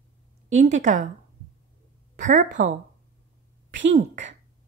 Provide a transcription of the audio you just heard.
Indigo, purple, pink.